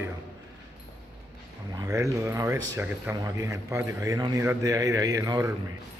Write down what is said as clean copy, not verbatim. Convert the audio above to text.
Vamos a verlo de una vez, ya que estamos aquí en el patio. Hay una unidad de aire ahí enorme.